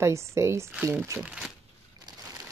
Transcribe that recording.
36 pinchos.